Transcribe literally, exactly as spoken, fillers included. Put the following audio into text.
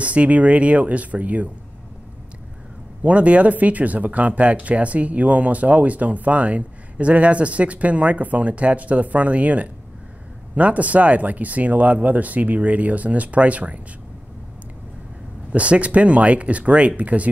C B radio is for you. One of the other features of a compact chassis you almost always don't find is that it has a six pin microphone attached to the front of the unit, not the side like you see in a lot of other C B radios in this price range. The six pin mic is great because you